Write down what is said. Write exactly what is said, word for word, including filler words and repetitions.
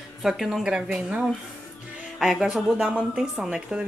Só que eu não gravei, não. Aí agora só vou dar a manutenção, né? Que toda